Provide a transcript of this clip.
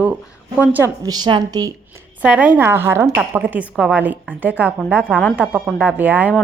కొంచెం విశ్రాంతి, సరైన ఆహారం తప్పక తీసుకోవాలి. అంతేకాకుండా క్రమం తప్పకుండా వ్యాయామం.